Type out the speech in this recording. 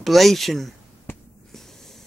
Ablation.